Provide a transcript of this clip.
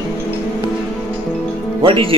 What is